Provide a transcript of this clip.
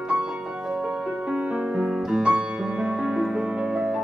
(no speech)